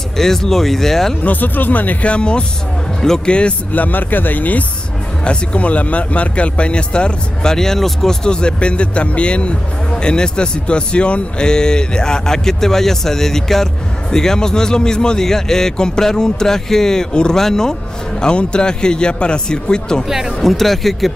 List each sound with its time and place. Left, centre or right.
0.2 s speech: centre
1.2 s speech: left
2.0 s speech: left
3.7 s speech: left
5.2 s a man's voice: left
7.5 s speech: centre
20.1 s speech: centre
20.3 s speech: centre